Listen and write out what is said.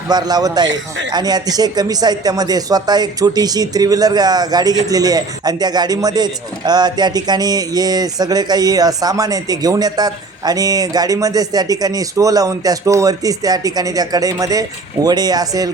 हातभार लावत आहे आणि अतिशय कमी साहित्यामध्ये स्वतः एक छोटीशी थ्री व्हीलर गाडी घेतलेली आहे आणि त्या गाडीमध्येच त्या ठिकाणी हे सगळे काही सामान आहे ते घेऊन येतात आणि गाडीमध्येच त्या ठिकाणी स्टोव लावून त्या स्टोवरतीच त्या ठिकाणी त्या कढईमध्ये वडे असेल.